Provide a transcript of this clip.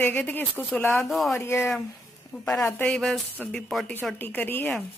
देखे थे कि इसको सुला दो, और ये ऊपर आते ही बस अभी पोटी शोटी करी है।